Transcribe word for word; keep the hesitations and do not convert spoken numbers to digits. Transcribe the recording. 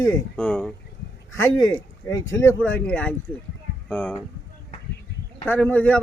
হ্যাঁ। খাইয়ে এই ছেলে পড়ায় নিয়ে আইছে। হ্যাঁ। তার মধ্যে।